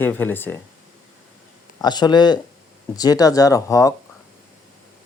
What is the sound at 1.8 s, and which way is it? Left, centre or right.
Speech, centre.